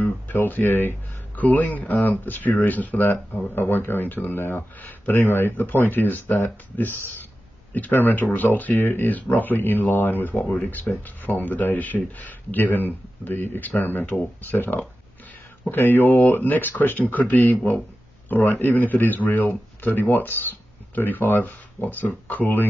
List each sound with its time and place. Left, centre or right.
0.0 s speech: left